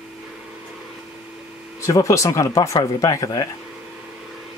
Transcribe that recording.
So if I put some kind of buffer over the back of that,